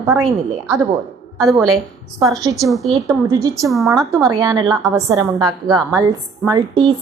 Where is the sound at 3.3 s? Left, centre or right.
Centre.